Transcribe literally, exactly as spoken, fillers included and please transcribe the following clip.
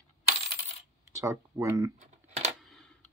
Tuck when.